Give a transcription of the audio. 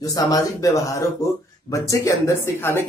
जो सामाजिक व्यवहारों को बच्चे के अंदर सिखाने के।